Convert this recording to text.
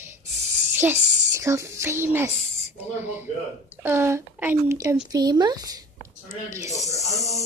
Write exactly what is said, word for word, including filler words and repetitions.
Yes, you're famous. Well, they're both good. Uh, I'm I'm famous? I mean, I'd be Yes.